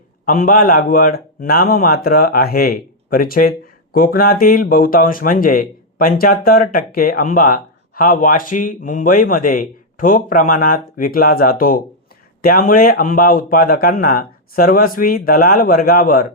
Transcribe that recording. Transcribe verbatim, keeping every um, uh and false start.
आंबा लागवड नाममात्र आहे. परिच्छेद. कोकणातील बहुतांश म्हणजे पंच्याहत्तर टक्के आंबा हा वाशी, मुंबईमध्ये ठोक प्रमाणात विकला जातो. त्यामुळे आंबा उत्पादकांना सर्वस्वी दलाल वर्गावर.